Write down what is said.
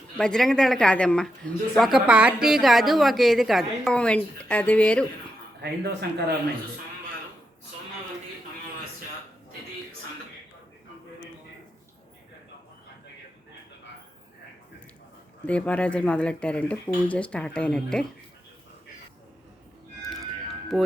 బజరంగ్ దళ కాదమ్మా, ఒక పార్టీ కాదు, ఒక ఏది కాదు, అది వేరు. హైందవ శంఖారావమే ఇది. దీపారాధన మొదలెట్టారంటే పూజ స్టార్ట్ అయినట్టే.